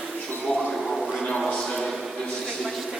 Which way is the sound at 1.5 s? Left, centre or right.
Centre.